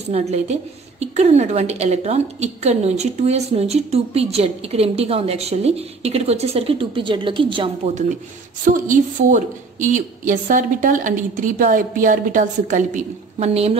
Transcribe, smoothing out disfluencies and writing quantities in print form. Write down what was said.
చూసినట్లయితే ఇక్కడ ఉన్నటువంటి ఎలక్ట్రాన్ ఇక్కడ నుంచి 2s నుంచి 2pz, ఇక్కడ ఎంటీగా ఉంది యాక్చువల్లీ, ఇక్కడికి వచ్చేసరికి 2pzలోకి జంప్ అవుతుంది. సో ఈ 4 ఈ yes orbital and ఈ 3 p orbitals కలిపి మన నేమ్లో.